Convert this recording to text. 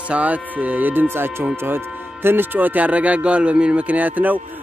ሰዓት የድምጻቸውን ጩኸት ትንሽ ጩኸት ያረጋጋዋል በሚል ምክንያት ነው።